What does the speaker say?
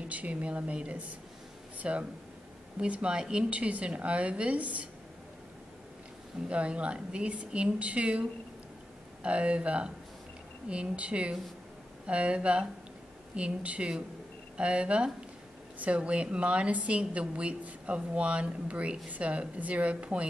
2 millimeters. So with my intos and overs, I'm going like this, into, over, into, over, into, over. So we're minusing the width of one brick, so 0.